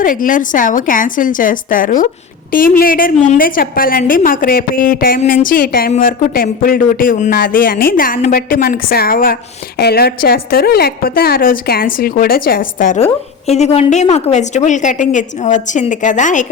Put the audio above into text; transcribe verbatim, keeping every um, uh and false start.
Regular సేవ cancel చేస్తారు. Team leader ముందే చెప్పాలండి, మాకు రేపు ఈ టైం నుంచి ఈ టైం వరకు టెంపుల్ డ్యూటీ ఉన్నది అని. దాన్ని బట్టి మనకు సేవ అలాట్ చేస్తారు, లేకపోతే ఆ రోజు క్యాన్సిల్ కూడా చేస్తారు. ఇదిగోండి, మాకు వెజిటబుల్ కటింగ్ వచ్చింది కదా. ఇక.